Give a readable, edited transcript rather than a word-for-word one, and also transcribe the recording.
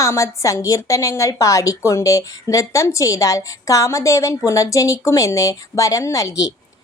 നാമസങ്കീർത്തനങ്ങൾ പാടിക്കൊണ്ട് നൃത്തം ചെയ്താൽ കാമദേവൻ പുനർജനിക്കുമെന്ന് വരം നൽകി.